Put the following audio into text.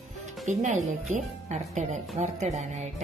പിന്നെ അതിലേക്ക് വറുത്തിടാനായിട്ട്.